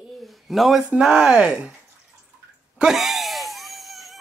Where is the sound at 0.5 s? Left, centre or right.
Centre.